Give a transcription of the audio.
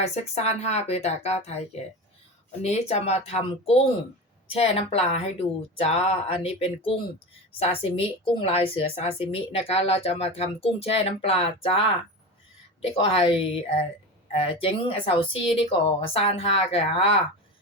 食生蝦俾大家睇嘅。วันนี้จะมาทำกุ้งแช่น้ำปลาให้ดูจ้า อันนี้เป็นกุ้งซาซิมิ กุ้งลายเสือซาซิมินะคะ เราจะมาทำกุ้งแช่น้ำปลาจ้า 呢個係整壽司呢個生蝦嘅啊。